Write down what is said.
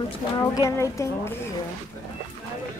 Tomorrow again, I think.